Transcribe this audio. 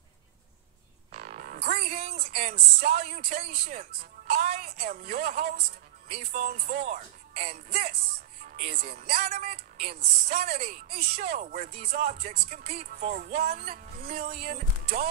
Greetings and salutations. I am your host, MePhone 4, and this is Inanimate Insanity, a show where these objects compete for $1 million.